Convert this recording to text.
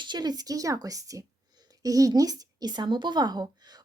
Людські якості, гідність і самоповагу.